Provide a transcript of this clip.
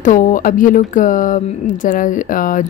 तो अब ये लोग ज़रा।